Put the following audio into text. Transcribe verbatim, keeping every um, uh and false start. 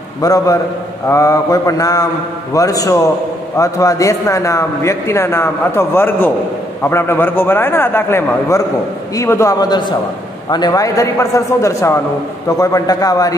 બરોબર, કોઈ પણ નામ, વર્ષો અથવા દેશના નામ, વ્યક્તિના નામ અથવા વર્ગો. આપણે આપણે વર્ગો બનાવે ને આ દાખલામાં વર્ગો, એ બધું આમાં દર્શાવવાનું. અને વાય ધરી પર સર શું દર્શાવવાનું? તો કોઈ પણ ટકાવારી.